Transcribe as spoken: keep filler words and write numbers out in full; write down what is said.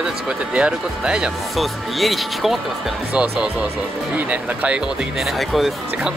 俺たちこうやって出歩くことないじゃん。そうですね、家に引きこもってますからね。そうそうそうそうそう、いいね、開放的でね。最高です。じゃあ。